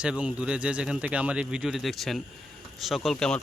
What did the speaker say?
এবং দূরে যে যেখান থেকে আমার এই ভিডিওটি দেখছেন সকলকে আমার।